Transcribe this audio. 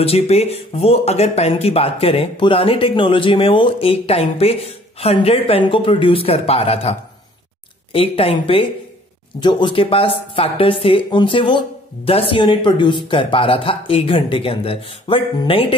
पे वो अगर पेन की बात करें, पुरानी टेक्नोलॉजी में वो एक टाइम पे 100 पेन को प्रोड्यूस कर पा रहा था। एक टाइम पे जो उसके पास फैक्टर्स थे उनसे वो 10 यूनिट प्रोड्यूस कर पा रहा था एक घंटे के अंदर। बट नई